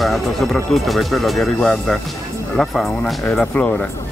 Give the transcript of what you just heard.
Soprattutto per quello che riguarda la fauna e la flora.